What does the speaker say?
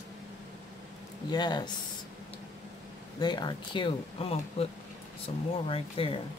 Yes, they are cute. I'm going to put some more right there.